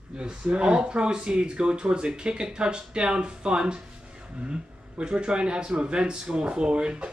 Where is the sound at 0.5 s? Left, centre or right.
Right.